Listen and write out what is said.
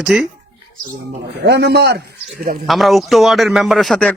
আমরা উক্ত ওয়ার্ডের মেম্বারের সাথে।